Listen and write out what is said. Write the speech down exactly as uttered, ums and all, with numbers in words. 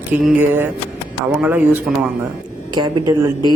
King அவங்கெல்லாம் use பண்ணுவாங்க. Capital D.